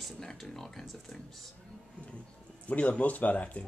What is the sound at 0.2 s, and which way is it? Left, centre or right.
Speech, centre.